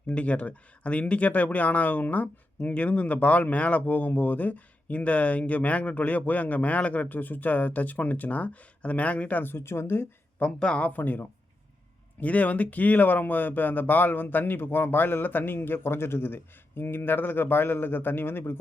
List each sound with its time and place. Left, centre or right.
0.1 s speech: left
9.4 s speech: left
10.4 s speech: left